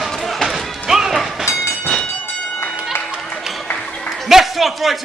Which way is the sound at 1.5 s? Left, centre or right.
Centre.